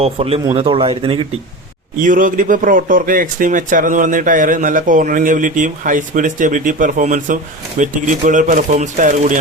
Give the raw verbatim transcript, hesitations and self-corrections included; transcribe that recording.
ഓഫറിൽ മൂന്ന് തൊള്ളായിരത്തിന് കിട്ടി. Euro grip പ്രോട്ടോർക്ക് extreme H R എന്ന് പറയുന്ന ടയർ നല്ല കോർണറിംഗ് എബിലിറ്റിയും high speed stability പെർഫോമൻസും wet ഗ്രിപ്പുള്ള performance tyre കൂടിയാണ്.